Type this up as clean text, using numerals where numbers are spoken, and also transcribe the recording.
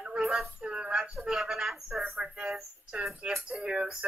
We hope to actually have an answer for this to give to you.